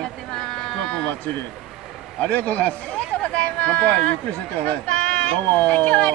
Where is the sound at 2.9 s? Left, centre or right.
Left.